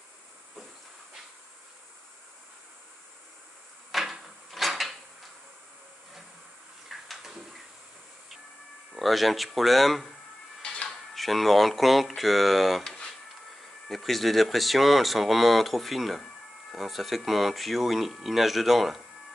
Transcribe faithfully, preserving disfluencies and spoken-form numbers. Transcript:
Ouais, j'ai un petit problème. Je viens de me rendre compte que les prises de dépression, elles sont vraiment trop fines. Ça fait que mon tuyau, il, il nage dedans là.